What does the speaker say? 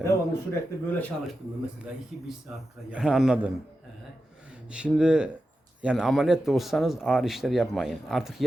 Devamlı sürekli böyle çalıştım ben mesela 2-1 saat kadar. He, anladım. He. Şimdi yani ameliyat da olsanız ağır işler yapmayın. Artık.